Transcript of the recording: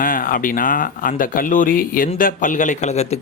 அப்படின்னா அந்த கல்லூரி எந்த பல்கலைக்கழகத்துக்கு